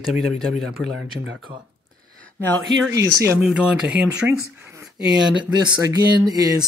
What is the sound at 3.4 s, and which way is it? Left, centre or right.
Speech, centre.